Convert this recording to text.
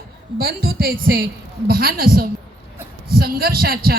बंधुतेचे भान संघर्षाच्या.